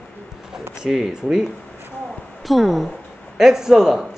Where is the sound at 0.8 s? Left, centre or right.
Centre.